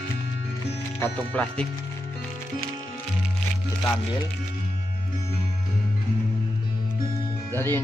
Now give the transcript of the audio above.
Kantung plastik kita ambil. Jadi.